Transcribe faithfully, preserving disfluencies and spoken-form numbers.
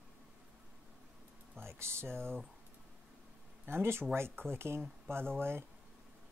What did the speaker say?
Like so. And I'm just right clicking, by the way.